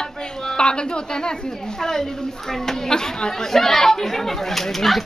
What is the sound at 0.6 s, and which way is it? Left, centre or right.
A woman's voice, left.